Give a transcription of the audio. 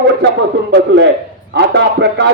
वर्षापासून बसलंय. आता प्रकाश.